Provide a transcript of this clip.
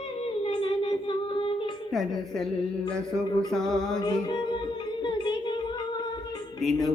ನನಸಾಗಿ, ಕನಸೆಲ್ಲ ಸೊಗಸಾಗಿ, ಯುಗವೊಂದು ದಿನವಾಗಿ. ದಿನ.